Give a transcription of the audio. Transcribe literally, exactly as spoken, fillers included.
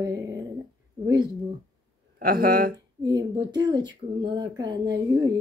В избу. Ага. И, и бутылочку молока налью.